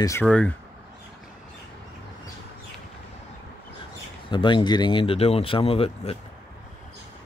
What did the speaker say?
Through. They've been getting into doing some of it, but